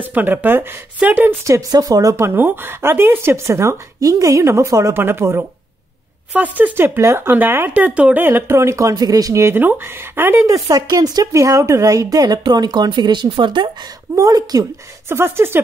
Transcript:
பண்ணுறப்ப certain ஸ்டெப்ஸை follow பண்ணுவோம். அதே ஸ்டெப்ஸை தான் இங்கேயும் நம்ம ஃபாலோ பண்ண போகிறோம். ஃபர்ஸ்ட் ஸ்டெப்பில் அந்த ஆட்டத்தோட எலக்ட்ரானிக் கான்ஃபிகரேஷன் எழுதணும். And in the second step we have to write the electronic configuration for the molecule. So first step.